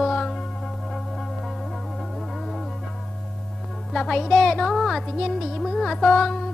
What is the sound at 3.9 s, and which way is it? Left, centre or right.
Music, centre.